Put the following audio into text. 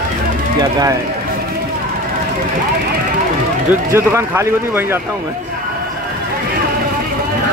या गाय। जो जो दुकान खाली होती है वहीं जाता हूँ मैं।